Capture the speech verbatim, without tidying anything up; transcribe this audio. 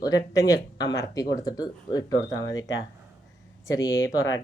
ഒരൊറ്റ ഞെ അമർത്തി കൊടുത്തിട്ട് ഇട്ട് കൊടുത്താൽ മതിട്ടാ. ചെറിയ പൊറാട്ട.